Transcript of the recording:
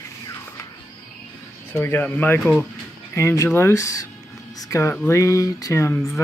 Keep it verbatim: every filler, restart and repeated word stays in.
So we got Michael Angelos, Scott Lee, Tim.